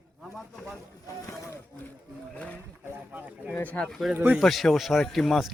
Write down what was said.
ওই পাশে অবশ্য আরেকটি মাছ।